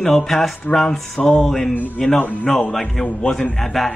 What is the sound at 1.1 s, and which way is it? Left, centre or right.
Speech, left.